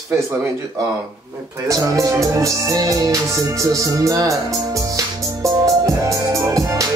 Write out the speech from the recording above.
Fits. Let me play that. Turn these loose ends into some knots.